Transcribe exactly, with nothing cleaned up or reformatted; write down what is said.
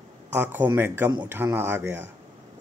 आँखों में गम उठाना आ गया।